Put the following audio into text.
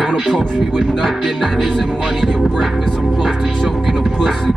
Don't approach me with nothing that isn't money or breakfast. I'm close to choking a pussy.